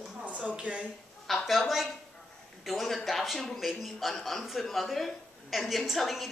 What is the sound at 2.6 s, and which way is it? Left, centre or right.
A man's voice, centre.